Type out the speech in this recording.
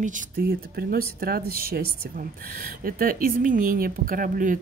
Мечты, это приносит радость, счастье вам. Это изменения по кораблю.